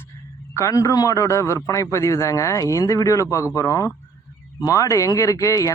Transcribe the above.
கன்று மாடோட விற்பனை பதிவு தாங்க இந்த வீடியோவில் பார்க்க போகிறோம். மாடு எங்கே இருக்குது,